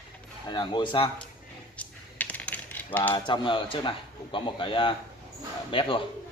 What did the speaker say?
Hay là ngôi sao. Và trong chiếc này cũng có một cái bếp rồi.